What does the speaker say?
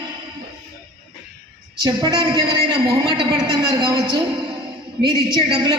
చెప్పడానికి ఎవరైనా మొహమాట పడుతున్నారు కావచ్చు, మీరు ఇచ్చే డబ్బుల.